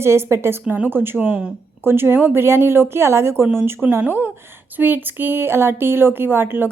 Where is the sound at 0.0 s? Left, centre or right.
Right.